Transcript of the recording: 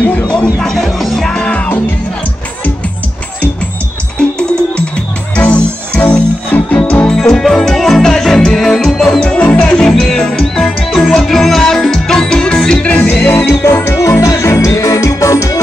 O povo tá dando tchau. O bambu tá gemendo, o bambu tá gemendo. Do outro lado, tão tudo se tremendo. O bambu tá gemendo, o bambu.